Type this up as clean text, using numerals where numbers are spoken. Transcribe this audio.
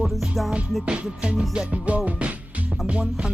Quarters, dimes, nickels, and pennies that you owe. I'm 100.